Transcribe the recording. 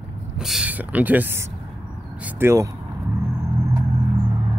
I'm just still.